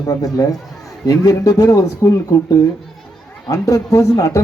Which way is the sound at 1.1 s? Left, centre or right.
Left.